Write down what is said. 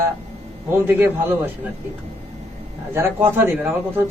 মন থেকে ভালোবাসেন আর কি, যারা কথা দিবেন, আমার কথা।